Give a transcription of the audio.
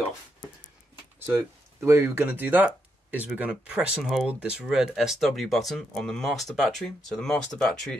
Off. So the way we're going to do that is we're going to press and hold this red SW button on the master battery. So the master battery